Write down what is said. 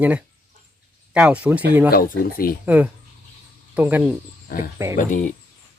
เนี่ยนะ904วะ 904 เออ ตรงกันแปลกๆ บัดนี้